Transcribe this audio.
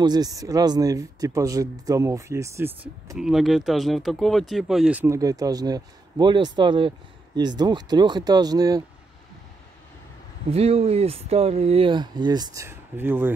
Здесь разные типажи домов есть. Есть многоэтажные вот такого типа, есть многоэтажные более старые, есть двух-трехэтажные виллы старые, есть виллы.